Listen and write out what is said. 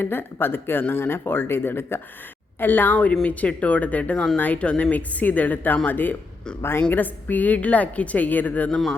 എന്നിട്ട് പതുക്കെ ഒന്നിങ്ങനെ ഫോൾഡ് ചെയ്തെടുക്കുക. എല്ലാം ഒരുമിച്ച് ഇട്ട് കൊടുത്തിട്ട് നന്നായിട്ടൊന്ന് മിക്സ് ചെയ്തെടുത്താൽ മതി. ഭയങ്കര സ്പീഡിലാക്കി ചെയ്യരുതെന്ന്.